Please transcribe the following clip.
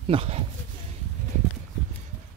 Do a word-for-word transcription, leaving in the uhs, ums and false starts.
No.